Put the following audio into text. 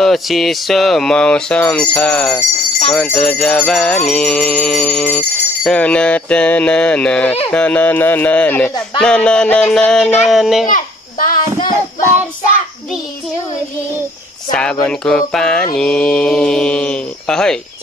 चिसो मौसम छ अन्त जवानी। न न न न न न न न न न न। बादल वर्षा बिजुली सावनको पानी। अहै।